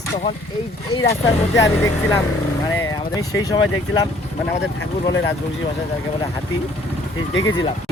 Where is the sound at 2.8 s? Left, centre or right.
Centre.